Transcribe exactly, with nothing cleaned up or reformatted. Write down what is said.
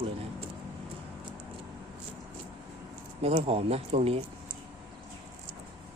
เลยนะ ไม่ค่อยหอมนะช่วงนี้